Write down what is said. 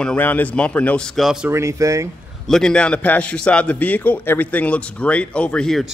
Around this bumper, no scuffs or anything. Looking down the passenger side of the vehicle, everything looks great over here.